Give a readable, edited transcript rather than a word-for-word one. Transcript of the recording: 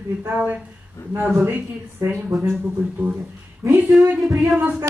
Вітали на великій сцені будинку культури. Мені сьогодні приємно сказати.